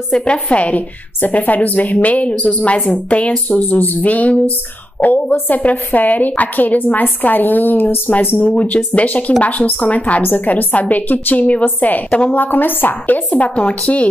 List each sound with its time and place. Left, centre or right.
0.1 s a woman's voice: left
8.5 s a woman's voice: left